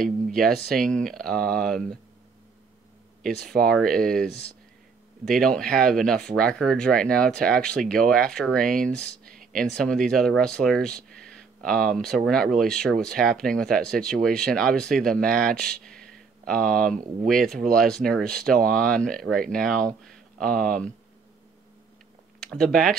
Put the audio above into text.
Guessing as far as they don't have enough records right now to actually go after Reigns and some of these other wrestlers. So we're not really sure what's happening with that situation. Obviously, the match with Lesnar is still on right now. The